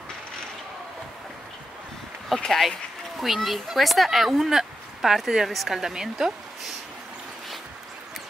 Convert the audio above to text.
Ok, quindi questa è una parte del riscaldamento.